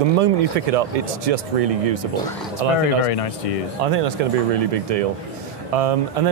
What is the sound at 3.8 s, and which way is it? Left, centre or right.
Speech, right.